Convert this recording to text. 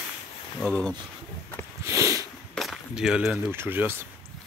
Alalım. Diğerlerini de uçuracağız.